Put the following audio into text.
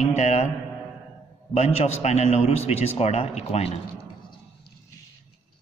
There are bunch of spinal nerve roots which is cauda equina.